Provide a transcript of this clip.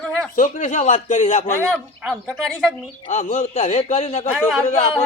છોકરી શું વાત કરી છે આપણને? ના, ના, આમ તો કરી શક મી. હા, હું તમે કર્યું નકર છોકરી તો આપણને.